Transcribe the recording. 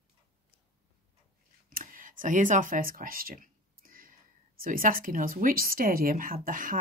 So here's our first question. So it's asking us which stadium had the